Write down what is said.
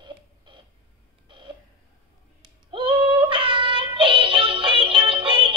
Ooh, I see you, see you, see.